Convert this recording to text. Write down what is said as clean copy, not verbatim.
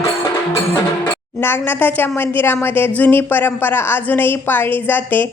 नागनाथाच्या मंदिरामध्ये जुनी परंपरा अजूनही पाळली जाते.